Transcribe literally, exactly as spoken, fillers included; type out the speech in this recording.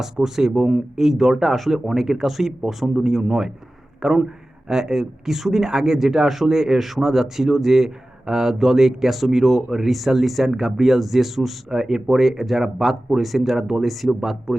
করছে এবং এই দলটা আসলে অনেকের কাছেই পছন্দনীয় নয়। কারণ কিছুদিন আগে যেটা আসলে শোনা যাচ্ছিল যে দলে ক্যাসেমিরো, রিচার্লিসন, গাব্রিয়েল জেসুস, এরপরে যারা বাদ পড়েছেন, যারা দলে ছিল বাদ পড়েছেন।